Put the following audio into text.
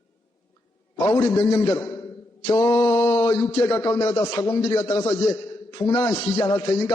바울의 명령대로 저 육지에 가까운 데 가다 사공들이 갔다가서 이제 풍랑은 쉬지 않을 테니까.